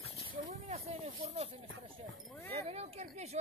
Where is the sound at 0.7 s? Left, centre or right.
Right.